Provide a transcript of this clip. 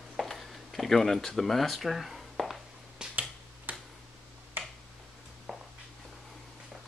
Okay, going into the master.